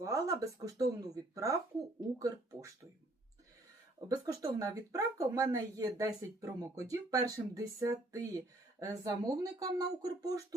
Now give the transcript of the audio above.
Безкоштовну відправку Укрпоштою. Безкоштовна відправка, у мене є 10 промокодів. Першим 10 замовникам на Укрпошту.